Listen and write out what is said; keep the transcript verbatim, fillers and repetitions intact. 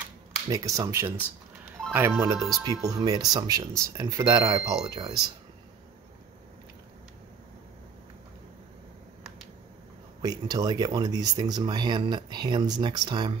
Make assumptions. I am one of those people who made assumptions, and for that I apologize. Wait until I get one of these things in my hand, hands next time.